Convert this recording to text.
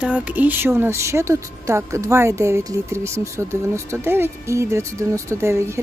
Так, і що у нас ще тут? Так, 2,9 літрів 899 і 999.